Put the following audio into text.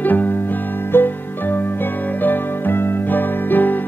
(no speech)